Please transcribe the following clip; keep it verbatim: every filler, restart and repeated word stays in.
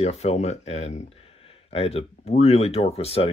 F filament, and I had to really dork with setting.